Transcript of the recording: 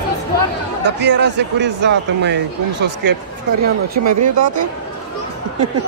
Dar pe era securizată, măi, cum s-o scăpi. Ariana, ce mai vrei odată?